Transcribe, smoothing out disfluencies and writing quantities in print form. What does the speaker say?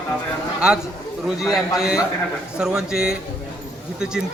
आज रोजी आमचे सर्वांचे हितचिंतक.